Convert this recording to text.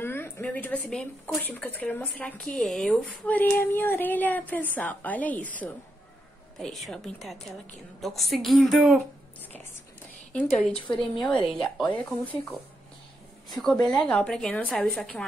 Meu vídeo vai ser bem curtinho, porque eu quero mostrar que eu furei a minha orelha, pessoal. Olha isso. Peraí, deixa eu aumentar a tela aqui. Não tô conseguindo. Esquece. Então, gente, furei minha orelha. Olha como ficou. Ficou bem legal. Pra quem não sabe, isso aqui é uma